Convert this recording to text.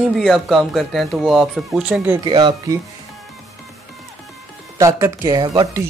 भी आप काम करते हैं तो वो आपसे पूछेंगे कि आपकी ताकत क्या है, what is